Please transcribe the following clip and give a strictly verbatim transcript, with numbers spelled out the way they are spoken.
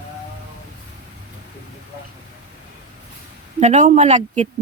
Dalaw malagkit.